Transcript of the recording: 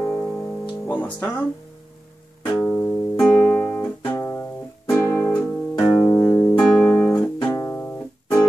One last time.